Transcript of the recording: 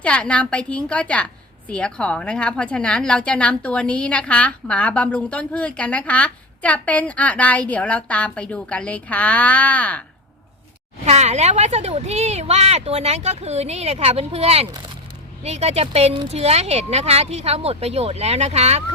จะนำไปทิ้งก็จะเสียของนะคะ เพราะฉะนั้นเราจะนำตัวนี้นะคะมาบำรุงต้นพืชกันนะคะ จะเป็นอะไรเดี๋ยวเราตามไปดูกันเลยค่ะ ค่ะ และวัสดุที่ว่าตัวนั้นก็คือนี่เลยค่ะเพื่อนๆ นี่ก็จะเป็นเชื้อเห็ดนะคะ ที่เขาหมดประโยชน์แล้วนะคะ